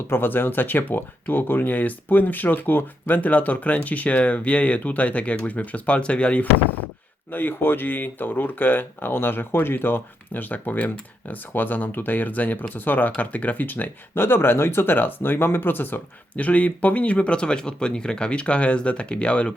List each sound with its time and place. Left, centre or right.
0.1 s speech: left
7.3 s speech: left